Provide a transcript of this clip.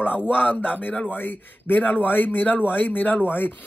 La Wanda, míralo ahí, míralo ahí, míralo ahí, míralo ahí.